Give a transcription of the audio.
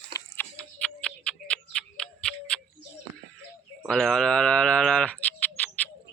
હાલે હાલે હાલે હાલે હાલે.